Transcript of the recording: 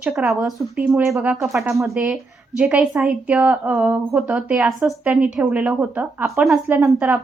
करावं. सुट्टीमुळे बघा कपाटामध्ये जे काही साहित्य होतं ते असंच त्यांनी ठेवलेलं होतं. आपण असल्यानंतर.